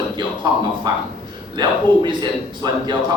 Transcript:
เกี่ยวข้องมาฟัง แล้วผู้มีส่วนเกี่ยวข้อง